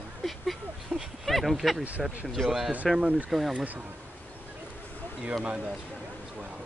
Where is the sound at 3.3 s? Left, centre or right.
Centre.